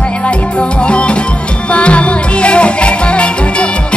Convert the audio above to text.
ไหลโต มาเมื่อนี้ลูกได้มาขอโทษ